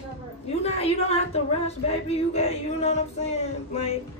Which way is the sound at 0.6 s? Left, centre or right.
Centre.